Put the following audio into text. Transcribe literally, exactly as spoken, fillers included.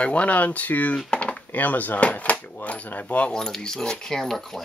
I went on to Amazon, I think it was, and I bought one of these little camera clamps.